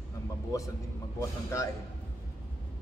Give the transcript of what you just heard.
Mabawas ng kain.